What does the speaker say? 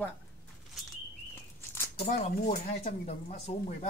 Bạn. Các bác là mua 200.000 đồng mã số 13.